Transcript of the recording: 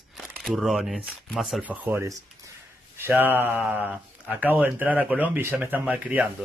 Turrones, más alfajores. Ya acabo de entrar a Colombia y ya me están malcriando.